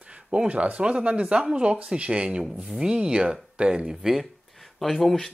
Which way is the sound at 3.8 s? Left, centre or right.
Centre.